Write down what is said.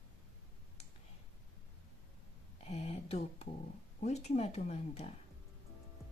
Dopo, ultima domanda.